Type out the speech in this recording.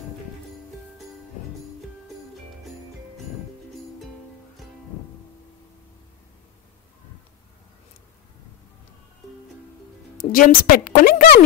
Gems పెట్టుకొని.